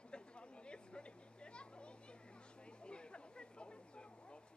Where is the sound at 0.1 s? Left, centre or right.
Left.